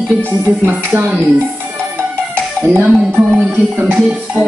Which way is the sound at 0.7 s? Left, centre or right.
Right.